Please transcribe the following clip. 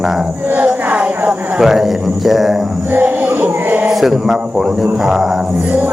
หนัด เพื่อคลายกำหนัด เพื่อให้เห็นแจ้ง เพื่อให้เห็นแจ้ง ซึ่งมรรคผลนิพพาน